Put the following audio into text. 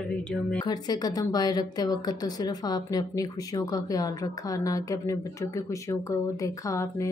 Video में। घर से कदम बाहर रखते वक्त तो सिर्फ आपने अपनी खुशियों का ख्याल रखा, ना कि अपने बच्चों की खुशियों को देखा आपने।